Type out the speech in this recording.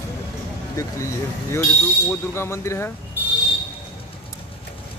देख लीजिए ये वो दुर्गा मंदिर है।